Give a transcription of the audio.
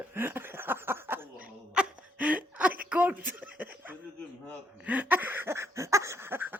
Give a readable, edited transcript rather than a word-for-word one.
Allah Allah. Ay korktu. Ben de diyorum ne yapıyor?